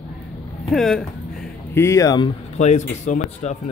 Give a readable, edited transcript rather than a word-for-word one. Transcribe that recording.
He plays with so much stuff in